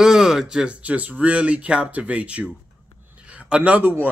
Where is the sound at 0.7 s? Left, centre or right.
Right.